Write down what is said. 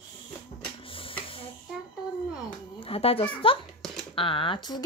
다 닫아줬어? 아, 두 개.